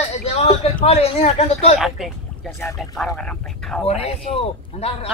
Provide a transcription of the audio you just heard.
Debajo de aquel palo y venís sacando todo. Yo hacía el paro agarrar un pescado. Por eso, andá.